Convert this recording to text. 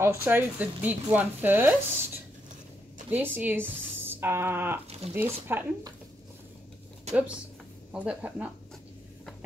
I'll show you the big one first. This is this pattern. Oops, hold that pattern up.